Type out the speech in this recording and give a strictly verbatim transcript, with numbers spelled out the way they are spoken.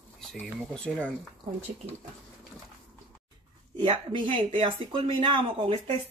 Y seguimos cocinando. Con chiquita. Y a, mi gente, así culminamos con este.